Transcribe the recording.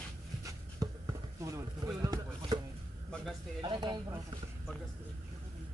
Banggas tiil. Banggas tiil.